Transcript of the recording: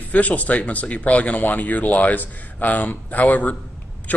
Official statements that you're probably going to want to utilize. However,